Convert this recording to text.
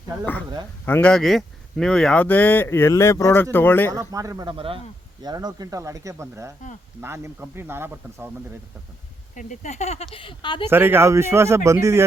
ತೆಳ್ಳ ಬರೆದ್ರೆ. ಹಂಗಾಗಿ ನೀವು ಯಾವುದೇ ಎಲ್ಲೇ ಪ್ರಾಡಕ್ಟ್ ತಗೊಳ್ಳಿ. ಫಾಲೋಅಪ್ ಮಾಡ್ರಿ ಮೇಡಮ್ ಅವರ. 200 ಕ್ವಿಂಟಲ್ ಅಡಿಕೆ ಬಂದ್ರೆ ನಾನು ನಿಮ್ಮ ಕಂಪ್ನಿ ನಾನಾ ಬರ್ತೇನೆ, 1000 ಮಂದಿ ರೈತರು ಕರ್ಕೊಂಡು. ಖಂಡಿತ. ಸರ್, ಈಗ ಆ ವಿಶ್ವಾಸ ಬಂದಿದೆಯಾ?